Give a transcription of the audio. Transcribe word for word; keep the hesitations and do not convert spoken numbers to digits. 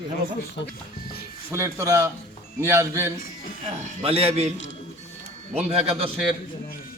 ফুলের তোড়া নিয়ে আসবেন বালিয়াবিল বন্ধু একাদশের।